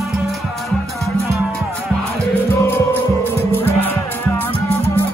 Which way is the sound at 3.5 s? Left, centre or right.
Centre.